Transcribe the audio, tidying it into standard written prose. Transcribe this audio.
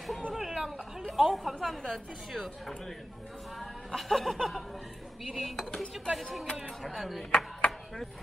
콧물을 어우, 감사합니다. 티슈. 미리 티슈까지 챙겨주신다는.